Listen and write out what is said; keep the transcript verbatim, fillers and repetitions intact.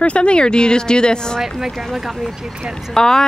Or something, or do you just do this? No, I, my grandma got me a few kits. I